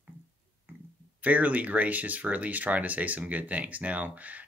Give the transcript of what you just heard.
fairly gracious for at least trying to say some good things. Now,